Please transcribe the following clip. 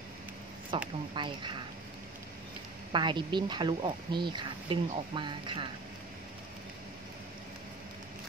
สอดลงไปค่ะ ปลายริบบิ้นทะลุออกนี่ค่ะ ดึงออกมาค่ะ